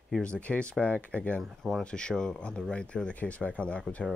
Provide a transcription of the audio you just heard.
Here's the case back. Again, I wanted to show on the right there the case back on the Aquaterra